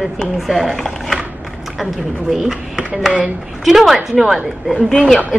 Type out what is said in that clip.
The things that I'm giving away. And then, do you know what? I'm doing it.